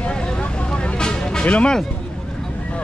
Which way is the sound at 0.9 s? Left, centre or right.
Centre.